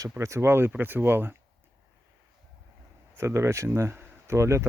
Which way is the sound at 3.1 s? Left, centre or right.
Right.